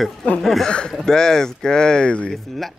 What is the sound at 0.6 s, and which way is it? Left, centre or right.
Speech, centre.